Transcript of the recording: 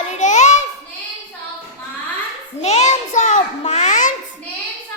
Holidays. Names of months. Names of months. Names.